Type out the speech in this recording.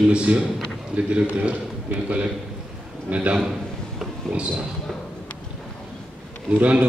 Monsieur le directeur, mes collègues, mesdames, bonsoir. Nous rendons